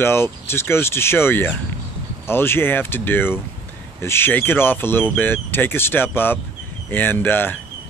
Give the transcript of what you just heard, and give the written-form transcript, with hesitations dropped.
So just goes to show you, all you have to do is shake it off a little bit, take a step up, and